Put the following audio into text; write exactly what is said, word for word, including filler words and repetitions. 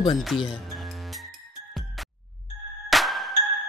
बनती है।